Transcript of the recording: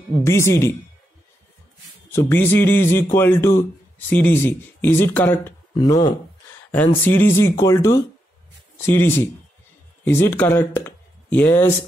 BCD. So BCD is equal to CDC. Is it correct? No. And CDC equal to CDC. Is it correct? Yes.